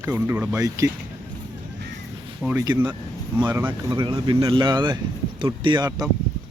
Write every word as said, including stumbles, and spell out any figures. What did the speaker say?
ഒക്കെ ഉണ്ട് ഇവിടെ. ബൈക്ക് ഓടിക്കുന്ന മരണക്കിണറുകൾ, പിന്നല്ലാതെ തൊട്ടിയാട്ടം.